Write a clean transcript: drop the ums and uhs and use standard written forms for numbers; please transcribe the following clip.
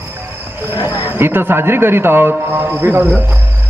इथं साजरी करीत आहोत.